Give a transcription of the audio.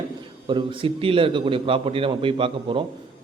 ஒரு சிட்டியில் இருக்கக்கூடிய ப்ராப்பர்ட்டி நம்ம போய் பார்க்க போகிறோம்.